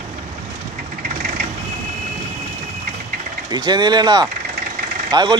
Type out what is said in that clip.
पीछे नहीं लेना। काय को?